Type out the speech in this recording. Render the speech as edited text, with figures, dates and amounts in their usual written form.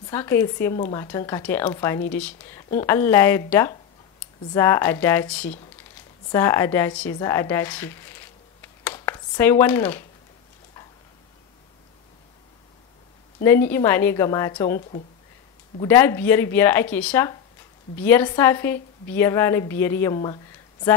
Za ka iya siyan ma matanka ta yi amfani da shi. In Allah ya yarda za a dace, za a dace, za a dace. Sai wannan na ni'ima ne ga matanku. Guda biyar biyar ake sha, biyar safe, biyar rana, biyar yamma. Za.